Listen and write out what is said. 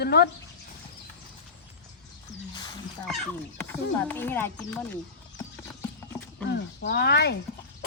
ขึ้นรถ ปลาปิ้ง ปลาปิ้งให้หลายกินบ่นี่ เออวาย